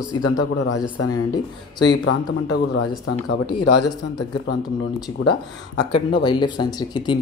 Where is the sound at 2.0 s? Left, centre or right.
Left.